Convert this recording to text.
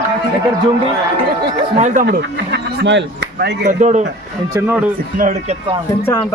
దగ్గర Zoom. Smile తమ్ముడు, smile. పెద్దోడు, నేను చిన్నోడు. కిచ్చా అంట.